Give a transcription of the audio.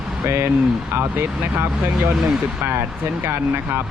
เป็น Altis นะครับ เครื่องยนต์ 1.8 เช่นกันนะครับ